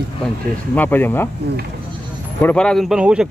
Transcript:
85 मापाच्या मग, हा? थोडंफार अजून पण होऊ शकतं.